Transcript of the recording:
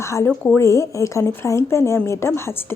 ভালো করে এখানে ফ্রাইং প্যানে আমি এটা ভাজতে।